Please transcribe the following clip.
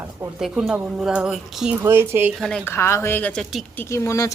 ওর দেখুন না বন্ধুরা, ওই কি হয়েছে, এইখানে ঘা হয়ে গেছে, টিকটিকি মনে হচ্ছে।